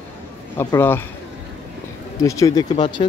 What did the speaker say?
আপনারা নিশ্চয়ই দেখতে পাচ্ছেন।